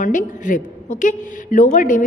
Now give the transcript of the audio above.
Rib. Okay, lower.